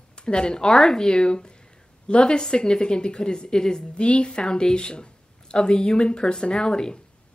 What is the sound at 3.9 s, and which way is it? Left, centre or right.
A woman's voice, left.